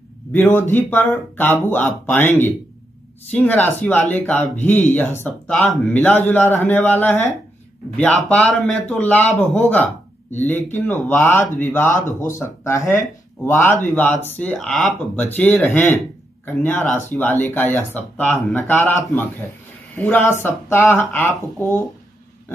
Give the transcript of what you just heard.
विरोधी पर काबू आप पाएंगे। सिंह राशि वाले का भी यह सप्ताह मिला जुला रहने वाला है। व्यापार में तो लाभ होगा, लेकिन वाद विवाद हो सकता है। वाद विवाद से आप बचे रहें। कन्या राशि वाले का यह सप्ताह नकारात्मक है। पूरा सप्ताह आपको